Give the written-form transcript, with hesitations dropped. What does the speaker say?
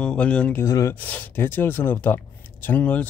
관련 기술을 대체할 수는 없다. 정말.